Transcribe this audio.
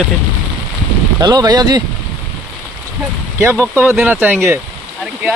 Hello भैया जी, क्या वक्तव्य देना चाहेंगे? अरे क्या।